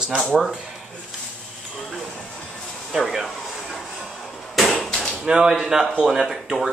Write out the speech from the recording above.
Does not work. There we go. No, I did not pull an epic door.